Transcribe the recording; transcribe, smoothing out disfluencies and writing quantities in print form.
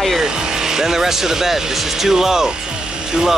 Higher than the rest of the bed. This is too low. Too low.